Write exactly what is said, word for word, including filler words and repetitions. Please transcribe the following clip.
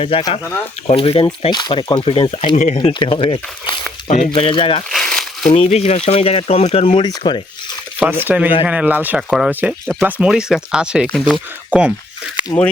জায়গা কনফিডেন্স নাই, পরে কনফিডেন্স আইনে ফেলতে হবে। মাহমুদ ভাইয়ের জায়গা, উনি বেশিরভাগ সময় জায়গায় টমেটো আর মরিচ করে। ফার্স্ট টাইম এখানে লাল শাক করা হয়েছে, প্লাস মরিচ গাছ আছে কিন্তু কম। মরিচ।